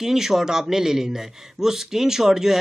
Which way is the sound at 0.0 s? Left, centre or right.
Centre.